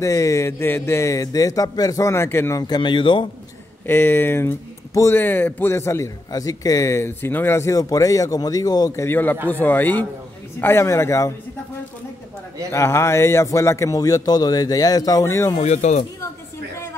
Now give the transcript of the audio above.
De esta persona que me ayudó, pude salir. Así que si no hubiera sido por ella, como digo, que Dios la puso ahí, ya me hubiera quedado. Ajá, ella fue la que movió todo. Desde allá de Estados Unidos movió todo. Digo que siempre.